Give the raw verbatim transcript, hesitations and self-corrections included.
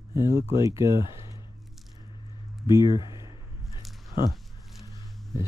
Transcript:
They look like uh, beer. Huh.